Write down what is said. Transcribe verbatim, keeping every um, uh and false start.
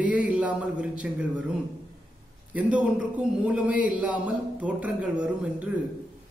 இல்லாமல் விருட்சங்கள் வரும், எந்த ஒன்றுக்கும் மூலமே இல்லாமல் தோற்றங்கள் வரும் என்று.